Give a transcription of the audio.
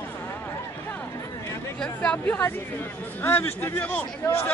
Je vais me faire burader. Ah mais je t'ai vu avant.